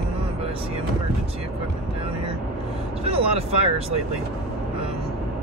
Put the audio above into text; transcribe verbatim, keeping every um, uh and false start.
Going on, but I see emergency equipment down here. There's been a lot of fires lately. Um,